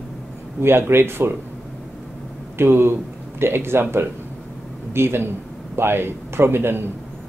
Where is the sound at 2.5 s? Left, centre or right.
Right.